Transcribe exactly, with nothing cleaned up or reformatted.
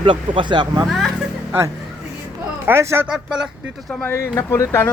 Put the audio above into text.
Vlog po kasi ako, ma'am. Ay. Sige po. Ay, shout out pala dito sa may Napolitano.